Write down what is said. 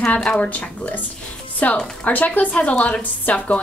Have our checklist. So our checklist has a lot of stuff going